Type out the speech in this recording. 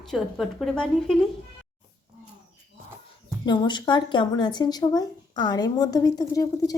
চটপট করে বানিয়ে ফেলি। নমস্কার, কেমন আছেন সবাই? আর এই মধ্যবিত্ত গৃহবধূ।